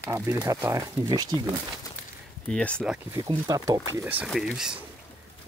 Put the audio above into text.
A abelha já tá investigando. E essa daqui, vê como tá top essa, vê.